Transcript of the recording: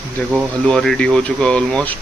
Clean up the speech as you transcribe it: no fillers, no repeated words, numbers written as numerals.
देखो हलवा रेडी हो चुका है ऑलमोस्ट।